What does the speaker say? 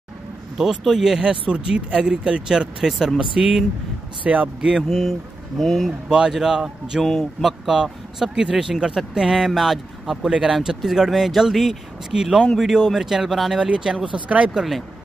दोस्तों ये है सुरजीत agriculture thresher machine. से आप गेहूं, मूंग, बाजरा, जौ, मक्का सबकी थ्रेसिंग कर सकते हैं। मैं आज आपको लेकर आया हूँ छत्तीसगढ़ में। जल्द ही इसकी लॉन्ग वीडियो मेरे चैनल पर आने वाली है, चैनल को सब्सक्राइब कर लें।